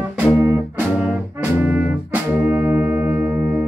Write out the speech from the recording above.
(no speech)